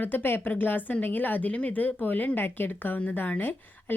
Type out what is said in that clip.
അടുത്ത് paper glass ഉണ്ടെങ്കിൽ അതിലും ഇതുപോലെ ഉണ്ടാക്കിയെടുക്കാവുന്നതാണ്.